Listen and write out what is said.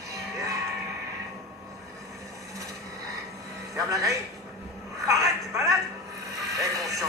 Ferme la grille. Arrête, t'es malade? Aie conscience.